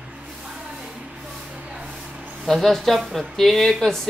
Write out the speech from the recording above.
ततश्च प्रत्येकस्य।